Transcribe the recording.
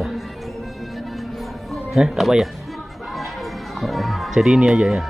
Tak payah. Jadi ini aja ya.